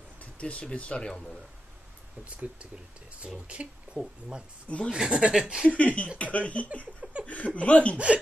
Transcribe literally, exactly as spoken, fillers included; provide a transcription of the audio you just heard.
徹底してベジタリアンだね。作ってくれて、それ結構うまいっす。うまいんだ。意外。うまいんだ。